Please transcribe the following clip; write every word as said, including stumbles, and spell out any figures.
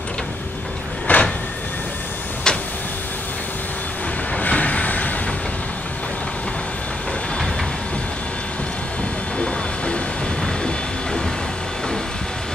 (no speech)